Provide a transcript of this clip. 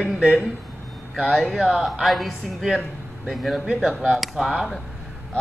Link đến cái ID sinh viên để người ta biết được là xóa.